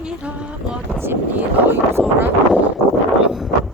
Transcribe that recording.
멋집니다. 어이 무서워라.